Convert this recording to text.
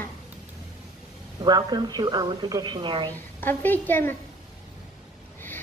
Welcome to Own the Dictionary. Ở phía trên.